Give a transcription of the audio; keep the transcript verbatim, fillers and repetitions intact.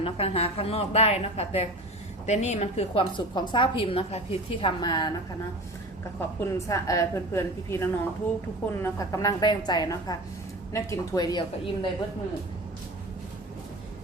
นะคะหาข้างนอกได้นะคะ แต่แต่นี่มันคือความสุขของสาวพิมพ์นะคะที่ที่ทำมานะคะเนาะก็ขอบคุณเอ่อเพื่อนๆพี่ๆน้องๆทุกทุกคนนะคะกำลังแรงใจนะคะ น่ากินถ้วยเดียวก็อิ่มได้เบิดมือ